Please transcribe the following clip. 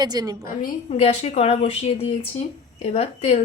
ভেজে নিব। আমি গ্যাসে কড়া বসিয়ে দিয়েছি, এবার তেল।